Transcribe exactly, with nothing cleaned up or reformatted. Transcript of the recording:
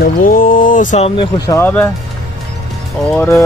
वो सामने खुशाब है और।